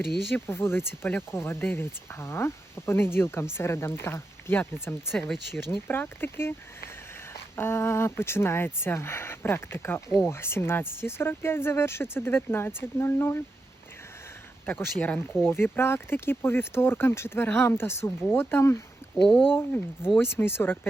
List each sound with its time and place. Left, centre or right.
0.3 s speech: left
5.1 s speech: centre
5.9 s speech: left
14.7 s speech: left
19.1 s speech: centre
19.5 s speech: left